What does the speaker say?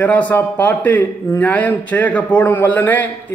తెరాస party న్యాయం చేయకపోవడం వల్లనే.